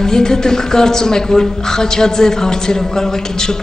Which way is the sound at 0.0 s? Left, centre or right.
Left.